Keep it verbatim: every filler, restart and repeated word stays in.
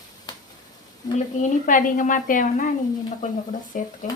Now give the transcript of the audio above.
உங்களுக்கு இனிப்பு அதிகமாக தேவைன்னா நீங்கள் இன்னும் கொஞ்சம் கூட சேர்த்துக்கலாம்.